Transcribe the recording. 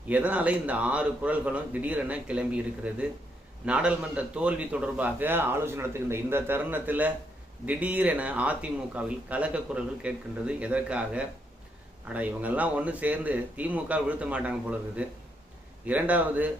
எதனால் இந்த 6 குரல்களும் திடீரென கிளம்பி இருக்கிறது? நாடாளுமன்ற தோல்வி தொடர்பாக ஆலோசனை நடத்துகின்ற இந்த தருணத்தில் திடீரென அதிமுகவில் கலக்க குரல்கள் கேட்கின்றது எதற்காக? ஆனால் இவங்கெல்லாம் ஒன்று சேர்ந்து திமுக வீழ்த்த மாட்டாங்க போல இருக்குது. இரண்டாவது,